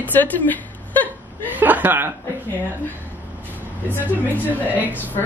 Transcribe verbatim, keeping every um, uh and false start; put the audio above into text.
It said to me. I can't. It said to mix in the eggs first.